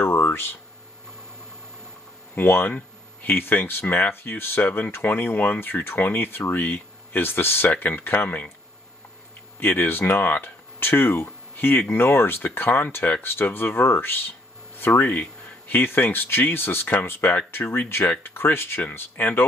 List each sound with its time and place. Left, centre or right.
0.0 s a sound: left
2.3 s speech: left
9.6 s speech: left